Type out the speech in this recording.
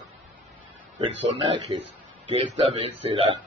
Personajes, que esta vez será